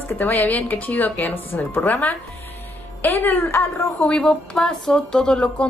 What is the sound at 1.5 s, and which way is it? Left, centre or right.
Speech, left.